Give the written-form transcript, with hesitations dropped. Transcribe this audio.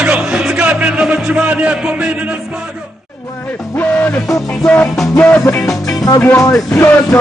Skype in the Giovanni e come.